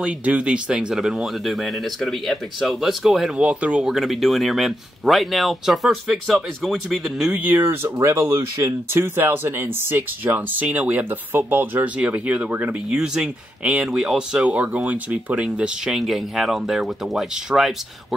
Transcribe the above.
Do these things that I've been wanting to do, man, and it's going to be epic. So let's go ahead and walk through what we're going to be doing here, man. Right now, so our first fix-up is going to be the New Year's Revolution 2006 John Cena. We have the football jersey over here that we're going to be using, and we also are going to be putting this chain gang hat on there with the white stripes. We're